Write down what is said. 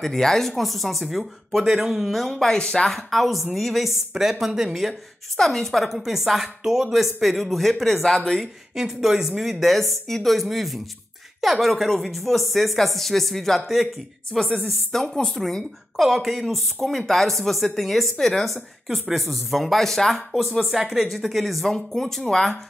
Materiais de construção civil poderão não baixar aos níveis pré-pandemia, justamente para compensar todo esse período represado aí entre 2010 e 2020. E agora eu quero ouvir de vocês que assistiu esse vídeo até aqui. Se vocês estão construindo, coloque aí nos comentários se você tem esperança que os preços vão baixar ou se você acredita que eles vão continuar.